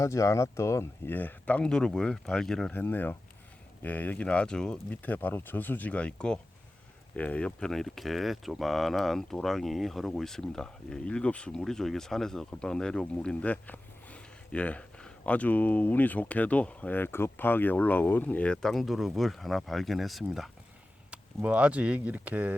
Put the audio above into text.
하지 않았던 땅두릅을 발견을 했네요. 여기는 아주 밑에 바로 저수지가 있고, 옆에는 이렇게 조만한 또랑이 흐르고 있습니다. 1급수 물이죠. 이게 산에서 금방 내려온 물인데, 아주 운이 좋게도 급하게 올라온 땅두릅을 하나 발견했습니다. 뭐 아직 이렇게